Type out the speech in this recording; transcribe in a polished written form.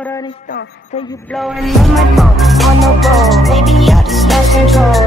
Till you blowing on my phone, on the road. Maybe I just lost control.